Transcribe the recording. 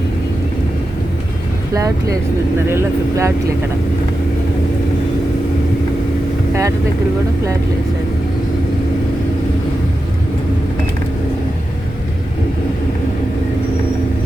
ఫ్లాట్లు వేసినట్టున్నారు ఇళ్ళకి ఫ్లాట్లు. ఇక్కడ పేట దగ్గర కూడా ఫ్లాట్లు వేసారు.